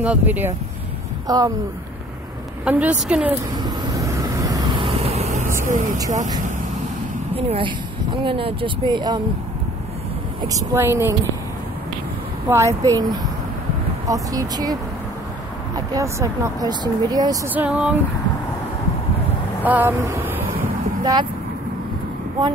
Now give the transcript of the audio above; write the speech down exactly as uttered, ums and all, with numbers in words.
Another video. Um, I'm just gonna screw you, truck. Anyway, I'm gonna just be um explaining why I've been off YouTube. I guess, like, not posting videos for so long. Um, that one.